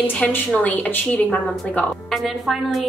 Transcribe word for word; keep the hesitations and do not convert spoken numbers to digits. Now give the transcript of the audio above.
Intentionally achieving my monthly goal. And then finally,